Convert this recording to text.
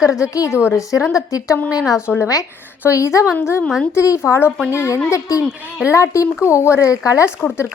இது ஒரு சிறந்த திட்டம்னே நான் சொல்லுவேன். ஸோ இதை வந்து மந்த்லி ஃபாலோ பண்ணி எந்த டீம், எல்லா டீமுக்கும் ஒவ்வொரு கலர்ஸ் கொடுத்துருக்காங்க.